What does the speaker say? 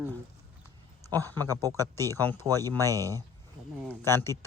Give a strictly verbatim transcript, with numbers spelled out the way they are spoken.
โอ้มันก็ปกติของผัวอีแม่ ก็แม่น การติด